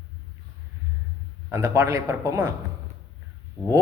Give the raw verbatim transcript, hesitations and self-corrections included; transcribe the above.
அந்த பாடலை பார்ப்போமா?